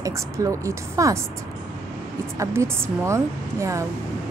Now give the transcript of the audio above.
Explore it first. It's a bit small, yeah.